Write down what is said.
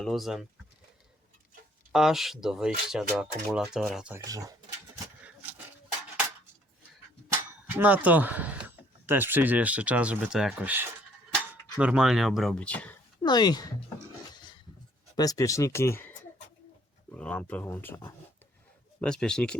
Luzem aż do wyjścia do akumulatora, także na to też przyjdzie jeszcze czas, żeby to jakoś normalnie obrobić. No i bezpieczniki, lampę włączę. Bezpieczniki.